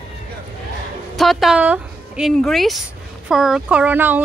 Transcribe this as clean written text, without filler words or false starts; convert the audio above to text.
Total in Greece for Corona.